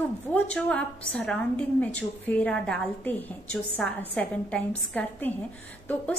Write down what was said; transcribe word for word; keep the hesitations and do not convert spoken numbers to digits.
वो जो आप सराउंडिंग में जो फेरा डालते हैं, जो सेवन टाइम्स करते हैं, तो उस।